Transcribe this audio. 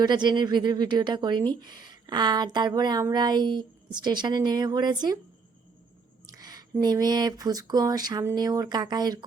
ট্রেনের ভিতরে ভিডিওটা করিনি। আর তারপরে আমরা এই স্টেশনে নেমে পড়েছি। নেমে ফুচকু আমার সামনে, ওর কাকা এরকম।